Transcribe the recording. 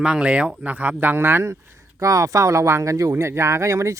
มั่งแล้วนะครับ ดังนั้นก็เฝ้าระวังกันอยู่เนี่ยยาก็ยังไม่ได้